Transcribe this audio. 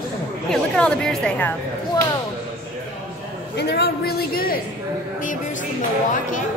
Here, look at all the beers they have. Whoa. And they're all really good. They have beers from Milwaukee.